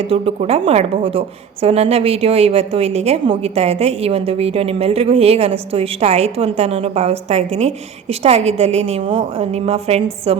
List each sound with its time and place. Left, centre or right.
0.1 s a woman's voice: right